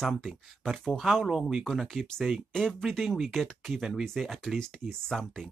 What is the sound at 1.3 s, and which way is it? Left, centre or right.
Speech, centre.